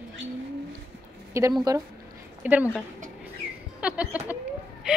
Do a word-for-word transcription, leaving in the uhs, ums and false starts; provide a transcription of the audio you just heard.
इधर मुंह करो, इधर मुंह कर।